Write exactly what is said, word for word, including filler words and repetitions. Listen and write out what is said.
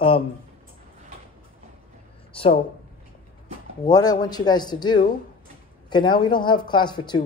Um, so what I want you guys to do, okay, now we don't have class for two.